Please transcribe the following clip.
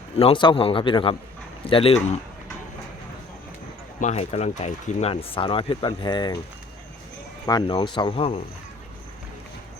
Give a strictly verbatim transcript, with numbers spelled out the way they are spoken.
น้องสองห้องครับพี่น้องครับ อย่าลืม มาให้กำลังใจทีมงานสาวน้อยเพชรบ้านแพง บ้านหนองสองห้อง